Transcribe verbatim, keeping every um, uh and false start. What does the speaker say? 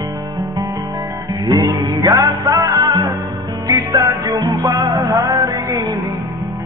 Hingga saat kita jumpa hari ini.